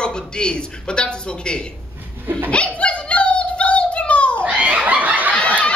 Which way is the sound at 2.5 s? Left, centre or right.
Left.